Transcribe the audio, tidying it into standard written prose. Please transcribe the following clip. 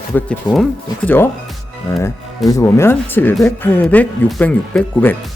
900 제품 좀 크죠? 네, 여기서 보면 700, 800, 600, 600, 900.